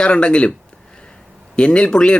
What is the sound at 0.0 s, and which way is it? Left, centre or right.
Speech, left.